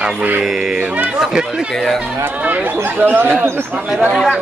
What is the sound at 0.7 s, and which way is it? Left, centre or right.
Speech, right.